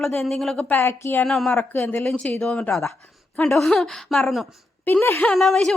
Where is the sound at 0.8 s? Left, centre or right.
Left.